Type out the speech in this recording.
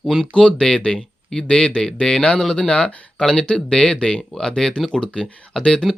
ഉൻകോ ദേ ദേ. ഈ ദേ ദേ, ദേന എന്നുള്ളത് ഞാൻ കളഞ്ഞിട്ട് ദേ ദേ, അദ്ദേഹത്തിന് കൊടുക്ക്, അദ്ദേഹത്തിന്.